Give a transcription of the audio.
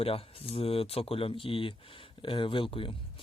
З цоколем і вилкою.